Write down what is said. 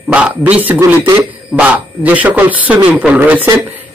বা বিচগুলিতে বা যে সকল সুইমিং পুল রয়েছে।